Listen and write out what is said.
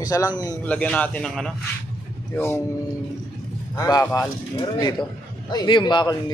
Isa lang lagyan natin ng ano, yung bakal dito. Hindi yung bakal, hindi.